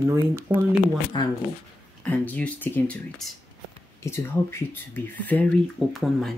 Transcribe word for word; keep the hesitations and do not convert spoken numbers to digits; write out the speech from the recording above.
Knowing only one angle and you sticking to it. It will help you to be very open-minded.